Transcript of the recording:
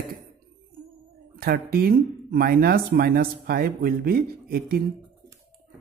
13 minus minus 5 will be 18.